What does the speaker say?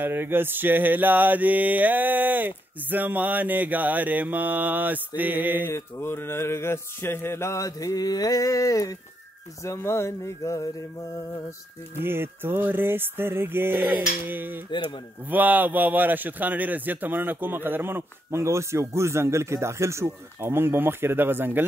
نرګس شهلا دی زما نګار مستې، تور نرګس شهلا دی زما نګار مستې، یې تورې سترګې. ډېره مننه. واه واه واه راشد خان، ډېره زیاته مننه کوم قدرمنو. مونږ اوس یو ګوز ځنګل کې داخل شو او مونږ به مخکې دغه ځنګل.